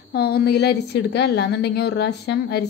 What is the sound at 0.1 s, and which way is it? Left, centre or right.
A woman's voice, left.